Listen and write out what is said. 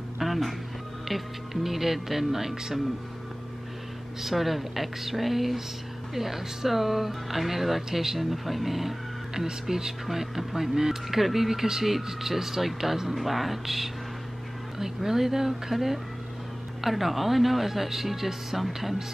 I don't know. If needed, then like some sort of x-rays. Yeah, so I made a lactation appointment and a speech appointment. Could it be because she just like doesn't latch? Like really though, could it? I don't know. All I know is that she just sometimes